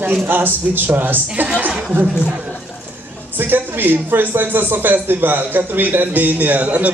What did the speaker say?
In us we trust. Si Catherine, first time sa festival. Catherine and Daniel, ano?